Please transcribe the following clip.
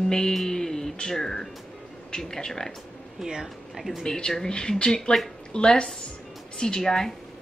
Major Dreamcatcher vibes. Yeah, I can see. Major, like less CGI.